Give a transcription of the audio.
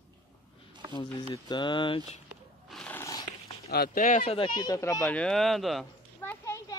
Os visitantes. Até essa daqui tá trabalhando, ó.